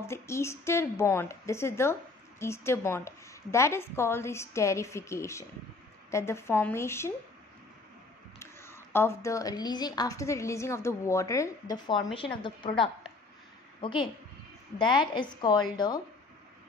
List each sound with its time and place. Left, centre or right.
0.0 s a woman's voice: centre
8.4 s a woman's voice: centre
13.7 s a woman's voice: centre